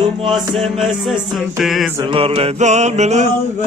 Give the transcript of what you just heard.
Frumoase mese sunt Tizelor le dalbele.